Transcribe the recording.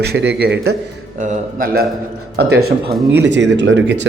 ശരിയൊക്കെ ആയിട്ട് നല്ല അത്യാവശ്യം ഭംഗിയിൽ ചെയ്തിട്ടുള്ള ഒരു കിച്ചൺ.